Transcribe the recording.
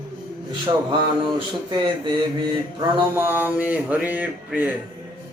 বৃষভানুসুতে দেবী প্রণমামি হরিপ্রিয়ে।